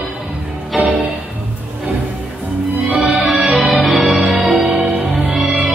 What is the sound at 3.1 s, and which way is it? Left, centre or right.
Music, right.